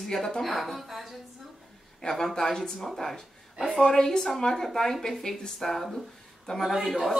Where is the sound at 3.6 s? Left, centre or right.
Centre.